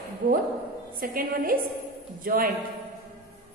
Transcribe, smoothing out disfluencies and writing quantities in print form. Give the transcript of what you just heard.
Bone. Second one is joint.